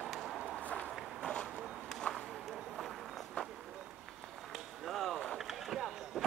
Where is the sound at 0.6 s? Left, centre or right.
Left.